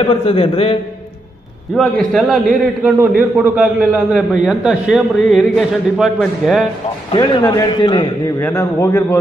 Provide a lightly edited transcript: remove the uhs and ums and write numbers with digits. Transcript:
ಬರ್ತದೇನ್ರಿ? ಇವಾಗ ಇಷ್ಟೆಲ್ಲ ನೀರು ಇಟ್ಕೊಂಡು ನೀರು ಕೊಡೋಕ್ಕಾಗಲಿಲ್ಲ ಅಂದರೆ ಎಂಥ ಶೇಮ್ ರೀ ಇರಿಗೇಷನ್ ಡಿಪಾರ್ಟ್ಮೆಂಟ್ಗೆ. ಕೇಳಿ ನಾನು ಹೇಳ್ತೀನಿ, ನೀವು ಏನಾದ್ರು ಹೋಗಿರ್ಬೋದು.